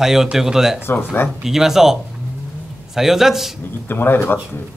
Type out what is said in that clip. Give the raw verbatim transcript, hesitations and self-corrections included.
採用ということで。そうですね。いきましょう。採用ジャッジ。握ってもらえればっていう。